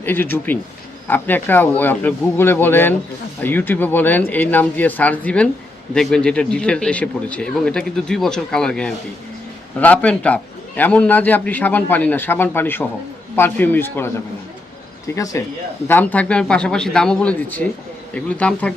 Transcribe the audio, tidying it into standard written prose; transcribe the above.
এই যে জুপিং, আপনি একটা আপনার গুগলে বলেন, ইউটিউবে বলেন, এই নাম দিয়ে সার্চ দিবেন, দেখবেন যেটা ডিটেলস এসে পড়েছে। এবং এটা কিন্তু 2 বছর colour guarantee, rough and tough. এমন না যে আপনি সাবান পানি না, সাবান পানি সহ পারফিউম ইউজ করা যাবে না, ঠিক আছে? দাম থাকবে, আমি পাশাপাশি দামও বলে দিচ্ছি, এগুলির দাম থাকবে।